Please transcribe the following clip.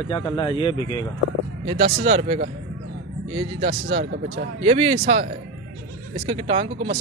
बच्चा कल्ला है, ये बिकेगा। ये 10,000 रुपये का। ये जी 10,000 का बच्चा। ये भी इसका टांग को।